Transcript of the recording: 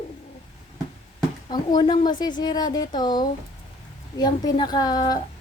Ang unang masisira dito, yung pinaka.